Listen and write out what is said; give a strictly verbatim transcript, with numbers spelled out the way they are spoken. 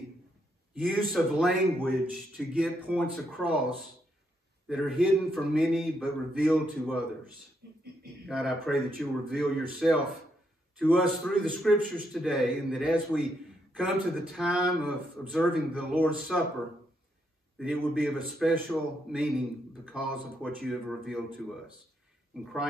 Use of language to get points across that are hidden from many but revealed to others. God, I pray that you'll reveal yourself to us through the scriptures today, and that as we come to the time of observing the Lord's Supper, that it would be of a special meaning because of what you have revealed to us. In Christ.